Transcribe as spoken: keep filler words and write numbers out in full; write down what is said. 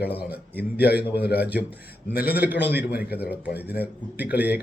India എന്ന് പറയുന്ന രാജ്യം നിലനിൽക്കണമെന്ന് തീരുമാനിക്കുന്ന തെരഞ്ഞെടുപ്പാണ്. ഇതിനെ കുട്ടിക്കളിയായി.